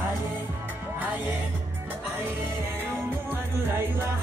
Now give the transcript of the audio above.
Aye, aye, aye.